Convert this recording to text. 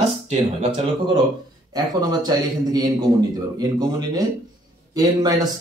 10 হয়। বাচ্চারা লক্ষ্য করো, এখন আমরা চাইলে এখান থেকে n common নিতে পারবো। n common নিলে n minus